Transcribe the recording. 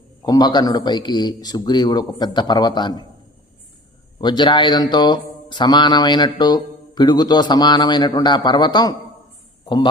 కుంభకర్ణుడి పైకి సుగ్రీవుడు ఒక పెద్ద పర్వతాన్ని వజ్రాయుధంతో సమానమైనట్టు పిడుగుతో సమానమైనటువంటి ఆ పర్వతం.